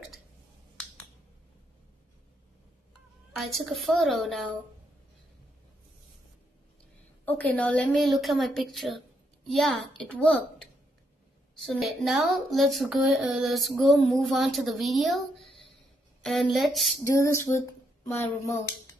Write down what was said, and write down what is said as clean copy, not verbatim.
I took a photo now. Okay, now let me look at my picture. Yeah, it worked. So now let's go move on to the video, and let's do this with my remote.